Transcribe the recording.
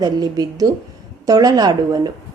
ಬಿದ್ದು ತೊಳಲಾಡುವನು.